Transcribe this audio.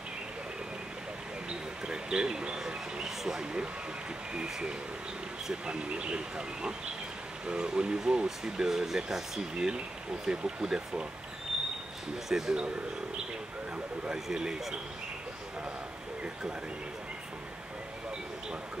Mieux traité, mieux être soigné pour qu'il puisse s'épanouir véritablement. Au niveau aussi de l'état civil, on fait beaucoup d'efforts. On essaie d'encourager les gens à déclarer les enfants. On voit que